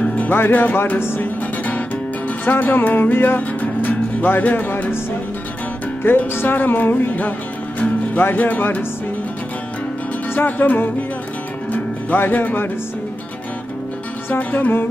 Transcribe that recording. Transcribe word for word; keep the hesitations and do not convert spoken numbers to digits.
Right here by the sea. Santa Maria, right here by the sea. Cape Santa Maria, right here by the sea. Santa Maria, right here by the sea. Santa Maria.